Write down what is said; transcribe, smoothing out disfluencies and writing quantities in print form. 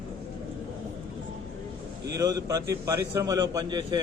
ఈరోజు ప్రతి పరిశ్రమలో పనిచేసే.